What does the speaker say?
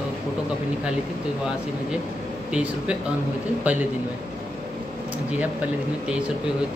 Photo copy निकाली थी, तो वहाँ से मुझे 23 रुपये अर्न हुए थे पहले दिन में। जी हाँ, पहले दिन में 23 रुपये हुए।